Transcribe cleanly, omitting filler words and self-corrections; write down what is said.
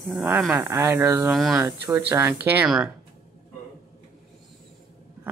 Why my eye doesn't want to twitch on camera?